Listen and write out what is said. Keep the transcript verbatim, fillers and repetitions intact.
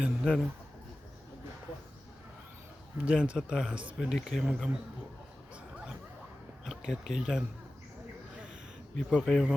Ganda, no? Diyan sa taas, pwede kayo magampo. Akyat kayo dyan. Before kayo.